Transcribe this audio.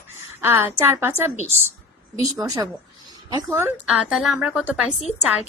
4 5 20, 20 বসাবো। এখন তাহলে আমরা কত পাইছি? 4।